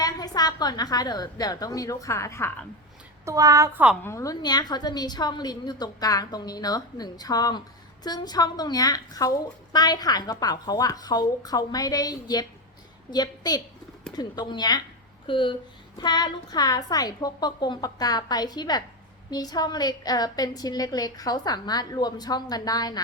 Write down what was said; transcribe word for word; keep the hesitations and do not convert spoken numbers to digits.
จ้งให้ทราบก่อนนะคะ เดี๋ยวเดี๋ยวต้องมีลูกค้าถาม ตัวของรุ่นเนี้ยเขาจะมีช่องลิ้นอยู่ตรงกลางตรงนี้เนอะหนึ่งช่อง ซึ่งช่องตรงเนี้ยเขาใต้ฐานกระเป๋าเขาอะเขาเขาไม่ได้เย็บ เย็บติดถึงตรงเนี้ยคือถ้าลูกค้าใส่พวกประกงปากกาไปที่แบบมีช่องเล็กเออเป็นชิ้นเล็กๆเขาสามารถรวมช่องกันได้นะ